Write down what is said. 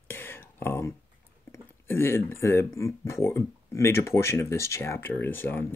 The major portion of this chapter is on